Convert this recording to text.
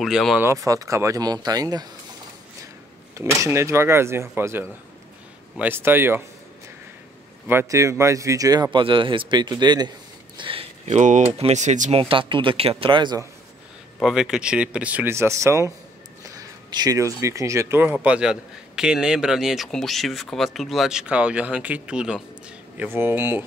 Polia manopla, falta acabar de montar ainda. Tô mexendo aí devagarzinho, rapaziada. Mas tá aí, ó. Vai ter mais vídeo aí, rapaziada, a respeito dele. Eu comecei a desmontar tudo aqui atrás, ó. Pode ver que eu tirei pressurização. Tirei os bicos injetor, rapaziada. Quem lembra, a linha de combustível ficava tudo lá de cá, eu já arranquei tudo, ó. Eu vou